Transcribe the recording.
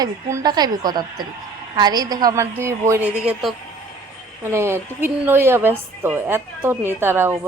কোনটা খাইবি কত তাড়াতাড়ি। আর এই দেখো আমার দুই বোন এদিকে তো মানে টিফিন লইয়া ব্যস্ত, এত নি তারা।